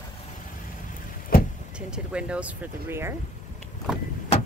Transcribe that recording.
Tinted windows for the rear.